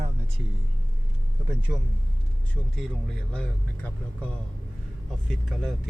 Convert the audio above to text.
9 นาที ก็เป็นช่วงที่โรงเรียนเลิกนะครับ แล้วก็ ออฟฟิศก็เลิกที่